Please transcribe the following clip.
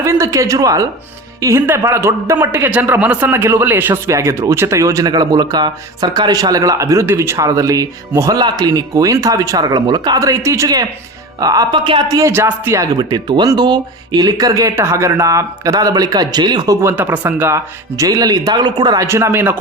ಅರವಿಂದ್ ಕೇಜ್ರಿವಾಲ್ ಈ ಹಿಂದೆ ಬಹಳ ದೊಡ್ಡ ಮಟ್ಟಿಗೆ ಜನರ ಮನಸ್ಸನ್ನು ಗೆಲ್ಲುವಲ್ಲಿ ಯಶಸ್ವಿಯಾಗಿದ್ದರು. ಉಚಿತ ಯೋಜನೆಗಳ ಮೂಲಕ, ಸರ್ಕಾರಿ ಶಾಲೆಗಳ ಅಭಿವೃದ್ಧಿ ವಿಚಾರದಲ್ಲಿ, ಮೊಹಲ್ಲಾ ಕ್ಲಿನಿಕ್ಕು ಇಂಥ ವಿಚಾರಗಳ ಮೂಲಕ. ಆದರೆ ಇತ್ತೀಚೆಗೆ ಅಪಖ್ಯಾತಿಯೇ ಜಾಸ್ತಿ ಆಗಿಬಿಟ್ಟಿತ್ತು. ಒಂದು ಈ ಲಿಕ್ಕರ್ ಗೇಟ್ ಹಗರಣ, ಅದಾದ ಬಳಿಕ ಜೈಲಿಗೆ ಹೋಗುವಂಥ ಪ್ರಸಂಗ, ಜೈಲಿನಲ್ಲಿ ಇದ್ದಾಗಲೂ ಕೂಡ ರಾಜೀನಾಮೆಯನ್ನು.